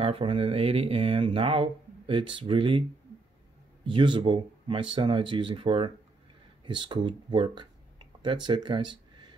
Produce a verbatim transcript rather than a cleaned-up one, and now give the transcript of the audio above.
R four hundred eighty, and now it's really usable. My son is using for his school work. That's it, guys.